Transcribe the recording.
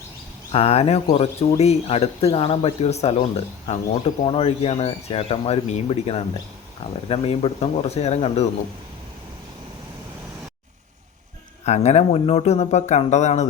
ആന കുറച്ചുകൂടി അടുത്ത് കാണാൻ പറ്റിയൊരു സ്ഥലമുണ്ട്. അങ്ങോട്ട് പോണ വഴിക്കാണ് ചേട്ടന്മാർ മീൻ പിടിക്കണുണ്ട്. അവരുടെ മീൻ പിടുത്തം കുറച്ച് നേരം കണ്ടു നിന്നു. അങ്ങനെ മുന്നോട്ട് നിന്നപ്പോൾ കണ്ടതാണ്.